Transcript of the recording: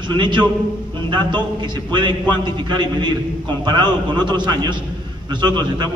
Es un hecho, un dato que se puede cuantificar y medir. Comparado con otros años, nosotros estamos